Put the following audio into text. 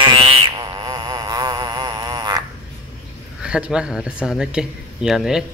하지마. 알았어, 안 할게. 미안해.